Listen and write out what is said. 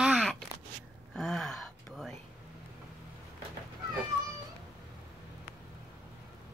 That. Ah, boy.